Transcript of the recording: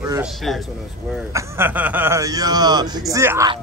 Real shit. On us, word. Yeah. See,